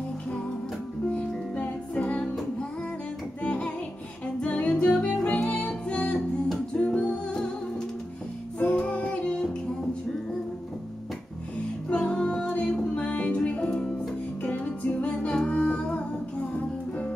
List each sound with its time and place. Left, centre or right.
1.1 s music: left
3.4 s music: left
8.5 s music: left
11.9 s music: left